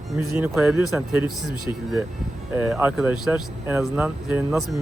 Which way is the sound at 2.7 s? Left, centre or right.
Centre.